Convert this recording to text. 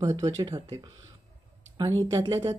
महत्त्वाची ठरते. आणि त्यातल्या त्यात.